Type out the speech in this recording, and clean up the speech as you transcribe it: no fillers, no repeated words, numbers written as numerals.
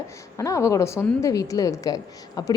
ஆனால் அவரோட சொந்த வீட்டில் இருக்கார். அப்படி.